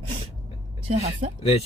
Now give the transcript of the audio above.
지나갔어? 네.